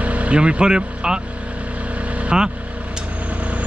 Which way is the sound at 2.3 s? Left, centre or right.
Right.